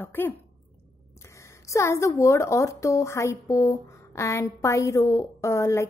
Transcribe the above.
Okay. So as the word ortho, hypo and pyro, like